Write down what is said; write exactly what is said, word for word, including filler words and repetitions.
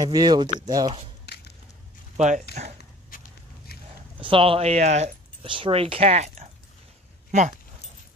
I viewed it though, but I saw a, uh, stray cat. Come on.